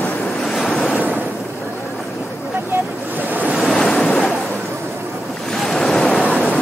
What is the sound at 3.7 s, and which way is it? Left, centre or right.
Waves, centre.